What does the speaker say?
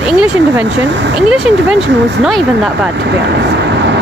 English intervention. English intervention was not even that bad, to be honest.